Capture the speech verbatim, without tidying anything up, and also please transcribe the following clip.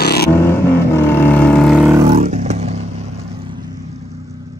(no speech)